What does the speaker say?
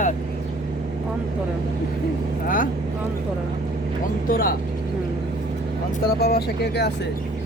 অন্তরা। হ্যাঁ? অন্তরা। অন্তরা। হুম। অন্তরা বাবা বাসায় কে কে আছে?